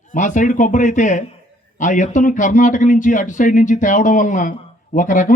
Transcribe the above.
మా సైడ్ కొబ్బరి అయితే ఆ ఎత్తను కర్ణాటక నుంచి అటు సైడ్ నుంచి తేవడం వలన ఒక రకమైన.